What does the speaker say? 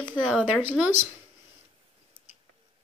The others loose.